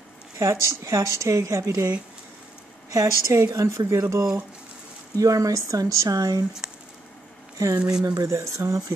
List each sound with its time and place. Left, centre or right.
0.4 s speech: right
2.9 s speech: right
5.1 s speech: right
6.6 s squish: centre
7.5 s speech: right
8.3 s speech: right